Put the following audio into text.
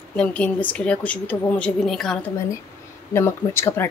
नमकीन बिस्किट या कुछ भी, तो वो मुझे भी नहीं खाना, तो मैंने नमक मिर्च का पराठा।